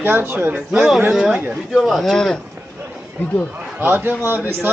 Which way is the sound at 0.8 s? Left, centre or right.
Centre.